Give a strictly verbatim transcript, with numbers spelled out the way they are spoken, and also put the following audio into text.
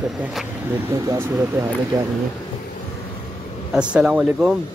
करते हैं, देखते हैं क्या सूरत हाल है क्या नहीं है। अस्सलाम वालेकुम।